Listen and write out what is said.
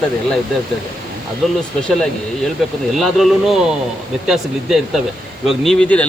ಎಲ್ಲ ಇದ್ದೇ ಇರ್ತದೆ. ಅದರಲ್ಲೂ ಸ್ಪೆಷಲಾಗಿ ಹೇಳ್ಬೇಕು ಅಂದರೆ ಎಲ್ಲದರಲ್ಲೂ ವ್ಯತ್ಯಾಸಗಳಿದ್ದೇ ಇರ್ತವೆ. ಇವಾಗ ನೀವಿದ್ದೀರಿ.